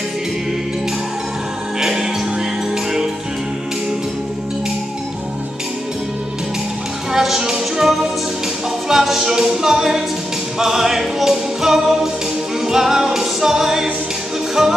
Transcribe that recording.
Any drink will do. A crash of drums, a flash of light, my golden cup flew out of sight. The